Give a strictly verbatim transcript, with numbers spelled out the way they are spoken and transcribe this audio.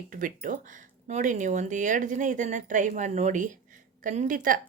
ಇಟ್ಬಿಟ್ಟು ನೋಡಿ, ನೀವು ಒಂದು ಎರಡು ದಿನ ಇದನ್ನು ಟ್ರೈ ಮಾಡಿ ನೋಡಿ, ಖಂಡಿತ.